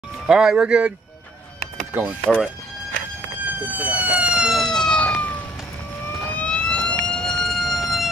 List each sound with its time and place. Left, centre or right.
0.3 s speech: centre
2.3 s speech: centre
3.6 s speech: centre
4.6 s police car: centre
6.2 s vehicle: centre
7.1 s emergency vehicle: centre